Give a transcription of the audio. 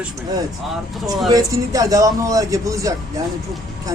Evet. Artı Çünkü bu etkinlikler devamlı olarak yapılacak. Yani çok.